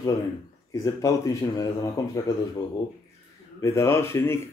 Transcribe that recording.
דברים, כי זה פלטין של מלך, זה המקום של הקדוש ברוך הוא. ודבר שני,